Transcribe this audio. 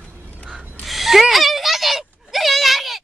¿Qué?